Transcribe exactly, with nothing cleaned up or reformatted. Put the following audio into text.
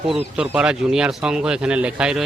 Uttarpara junior সংঘ এখানে লেখাই রয়েছে।